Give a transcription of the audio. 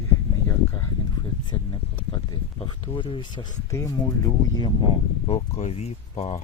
Ніяка інфекція не попаде. Повторююся, стимулюємо бокові пагони.